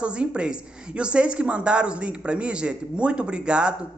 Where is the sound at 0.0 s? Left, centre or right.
Right.